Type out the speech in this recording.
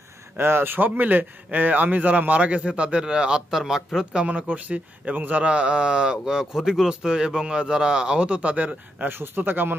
সব মিলে আমি যারা মারা গেছে তাদের আত্মার মাগফিরাত কামনা করছি এবং যারা ক্ষতিগ্রস্ত এবং যারা আহত তাদের সুস্থতা কামনা।